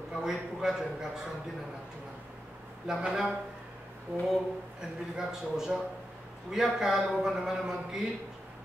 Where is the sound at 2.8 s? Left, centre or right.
Centre.